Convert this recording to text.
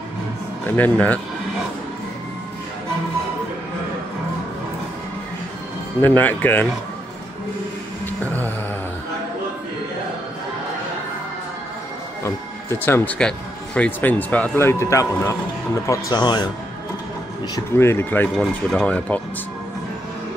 And then that. And then that again. I'm determined to get 3 spins, but I've loaded that one up and the pots are higher. You should really play the ones with the higher pots.